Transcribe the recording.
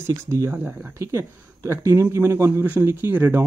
6d आ जाएगा, ठीक है। तो एक्टिनियम की मैंने कॉन्फ़िगरेशन लिखी,